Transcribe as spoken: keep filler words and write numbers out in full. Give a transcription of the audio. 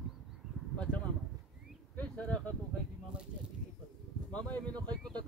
Pachamama. Kay saraqa tuqayki mamayki. Mamaymi nuqaykuta.